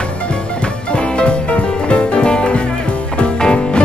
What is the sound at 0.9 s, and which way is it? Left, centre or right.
Music, left.